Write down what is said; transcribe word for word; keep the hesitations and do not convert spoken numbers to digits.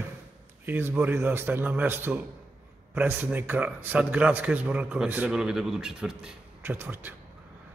Izbori da ste na mestu predsednika sad Gradske izborne komisije. Pa trebalo bi da budu četvrti. Četvrti.